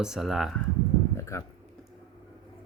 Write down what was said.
ศาลา นะครับ